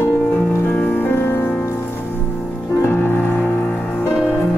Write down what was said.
(no speech)